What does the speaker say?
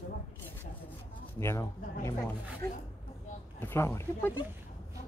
Yeah, no, the flower. You put it?